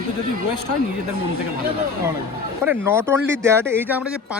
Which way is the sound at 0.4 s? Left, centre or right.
Left.